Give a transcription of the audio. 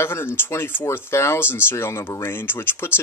524,000 serial number range, which puts it